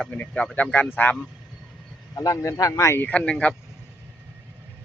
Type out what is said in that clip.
ครับนี่จอดประจำการ3กำลังเดินทางมาอีกคันหนึ่งครับ